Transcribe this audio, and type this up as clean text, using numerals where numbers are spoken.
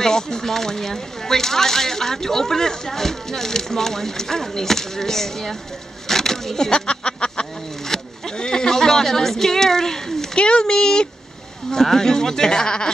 It's a small one, yeah. Wait, so I have to open it? No, the small one. I don't need scissors. Here, yeah. You don't need scissors. Oh gosh, I'm scared. Excuse me. You want this?